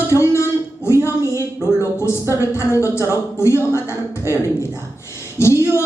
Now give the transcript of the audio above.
겪는 위험이 롤러코스터를 타는 것처럼 위험하다는 표현입니다. 이유.